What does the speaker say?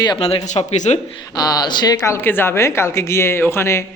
আপনাদের কাছে সব কিছু। আর সে কালকে যাবে, কালকে গিয়ে ওখানে।